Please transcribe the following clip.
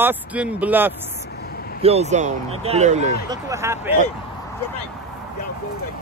Austin Bluffs Hill Zone, clearly. Look what happened.